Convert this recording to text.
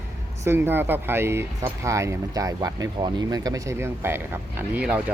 ซึ่งถ้า supply เนี่ยมันจ่ายวัตต์ไม่พอนี้มันก็ไม่ใช่เรื่องแปลกนะครับ อันนี้เราจะ